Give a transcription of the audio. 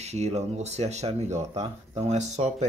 Mochila, onde você achar melhor, tá? Então é só pegar.